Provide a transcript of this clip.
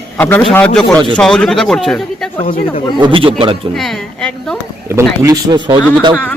আপনাকে সাহায্য করছে, সহযোগিতা করছে। সহযোগিতা করছেন। অভিযোগ করার জন্য। হ্যাঁ, একদম। এবং পুলিশের সহযোগিতাও।